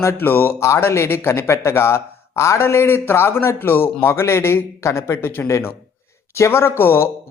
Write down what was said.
ఆడలేడి కనిపెట్టగా, ఆడలేడి త్రాగునట్లు మొగలేడి కనిపెట్టుచుండెను. చివరకు.